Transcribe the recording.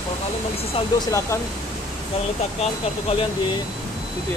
Kalau kalian mengisi saldo, silakan kalian letakkan kartu kalian di situ.